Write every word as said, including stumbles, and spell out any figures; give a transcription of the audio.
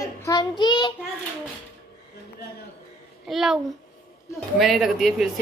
हाँ जी, लो। मैंने रख दिए फिर से।